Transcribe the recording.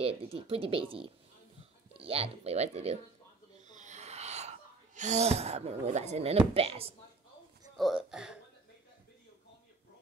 Yeah, pretty busy. Yeah, what to do. I'm relaxing in the best.